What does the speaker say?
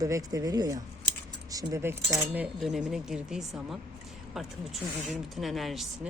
Bebek de veriyor ya. Şimdi bebek verme dönemine girdiği zaman artık bütün gücünü, bütün enerjisini.